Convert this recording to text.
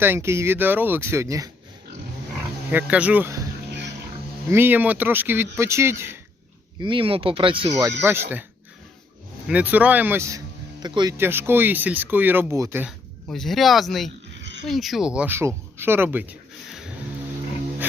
Коротенький відеоролик сьогодні. Як кажу, вміємо трошки відпочити, вміємо попрацювати. Бачите? Не цураємось такої тяжкої сільської роботи. Ось грязний. Ну нічого, а що? Що робити?